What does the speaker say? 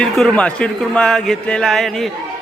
शिरकुर्मा घेतलेला आहे आणि.